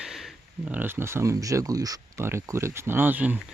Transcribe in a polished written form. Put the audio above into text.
Zaraz na samym brzegu już parę kurek znalazłem.